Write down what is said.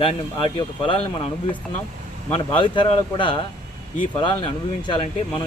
వాటి యొక్క ఫలాలను మనం అనుభవిస్తున్నాం. మన భావితరాలు కూడా ఈ ఫలాలను అనుభవించాలంటే మనం.